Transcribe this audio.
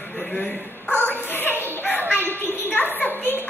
Okay? Okay, I'm thinking of something.